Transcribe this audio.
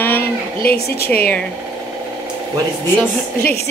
Lazy chair. What is this? So, lazy.